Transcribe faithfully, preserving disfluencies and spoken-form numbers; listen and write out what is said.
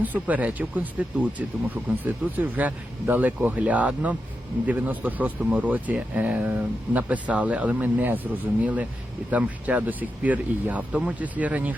Суперечив Конституції, тому що Конституцію вже далекоглядно в дев'яносто шостому році е, написали, але ми не зрозуміли, і там ще до сих пір, і я в тому числі раніше.